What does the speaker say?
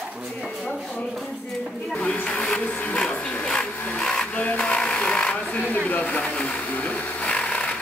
Burayı şimdi sivri yaptım. Şu dayanağı sonra ben senin de biraz yapmanı istiyorum.